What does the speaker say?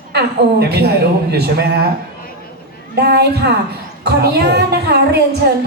อ่ะโอเค ยังมีถ่ายรูปอยู่ใช่ไหมฮะ ได้ค่ะ ขออนุญาตนะคะ เรียนเชิญ